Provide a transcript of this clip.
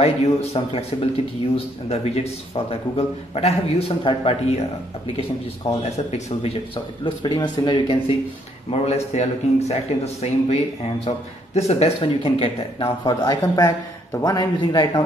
You some flexibility to use the widgets for the Google, but I have used some third-party application which is called as a PixelWidget. So it looks pretty much similar. You can see more or less they are looking exactly in the same way, and so this is the best one you can get that. Now for the icon pack, the one I'm using right now